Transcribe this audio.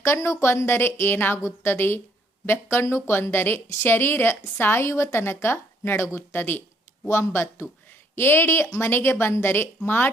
ಬೆಕ್ಕನ್ನು ಕೊಂದರೆ ಏನಾಗುತ್ತದೆ? ಬೆಕ್ಕನ್ನು ಕೊಂದರೆ ಶರೀರ ಸಾಯುವ ತನಕ ನಡುಗುತ್ತದೆ. 9. ಏಡಿ ಮನೆಗೆ ಬಂದರೆ.